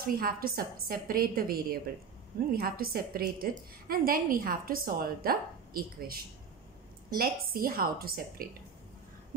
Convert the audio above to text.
We have to separate the variable. We have to separate it and then we have to solve the equation. Let's see how to separate.